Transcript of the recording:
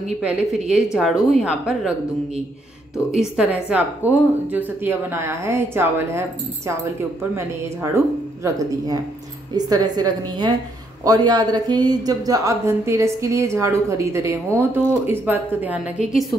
पहले फिर ये झाड़ू यहाँ पर रख दूंगी। तो इस तरह से आपको जो सतिया बनाया है, चावल है, चावल के ऊपर मैंने ये झाड़ू रख दी है। इस तरह से रखनी है। और याद रखें, जब आप धनतेरस के लिए झाड़ू खरीद रहे हो तो इस बात का ध्यान रखें कि